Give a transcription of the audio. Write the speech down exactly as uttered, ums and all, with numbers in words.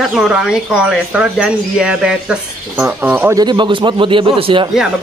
Mengurangi kolesterol dan diabetes. Uh, uh. Oh, jadi bagus banget buat diabetes ya? oh, Iya, bagus.